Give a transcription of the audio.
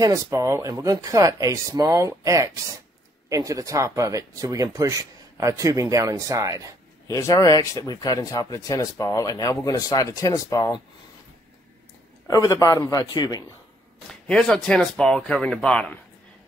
Tennis ball, and we're going to cut a small X into the top of it so we can push our tubing down inside. Here's our X that we've cut on top of the tennis ball, and now we're going to slide the tennis ball over the bottom of our tubing. Here's our tennis ball covering the bottom.